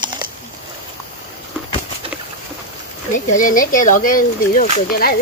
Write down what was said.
Neb cov neb ke los ke ntim rau kawm ces laiv.